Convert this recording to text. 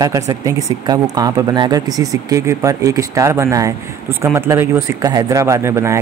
कर सकते हैं कि सिक्का वो कहाँ पर बना है। अगर किसी सिक्के के ऊपर एक स्टार बना है तो उसका मतलब है कि वो सिक्का हैदराबाद में बनाया।